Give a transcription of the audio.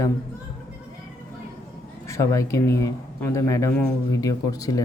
সবাইকে নিয়ে আমাদের ম্যাডামও ভিডিও করছিলেন।